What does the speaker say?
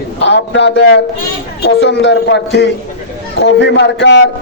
আপনাদের পছন্দের প্রার্থী কফি মার্কার।